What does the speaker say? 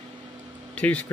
Two